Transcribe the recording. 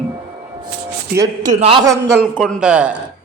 8 நாகங்கள் கொண்ட.